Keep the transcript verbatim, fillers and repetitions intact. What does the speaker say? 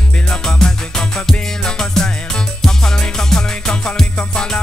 Build up a vibes, we come for build up a style. Come follow me, come follow me, come follow me, come follow.